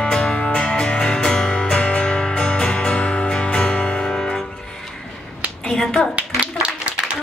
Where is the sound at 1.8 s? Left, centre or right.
Left.